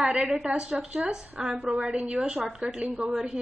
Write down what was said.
Array data structures, I am providing you a shortcut link over here.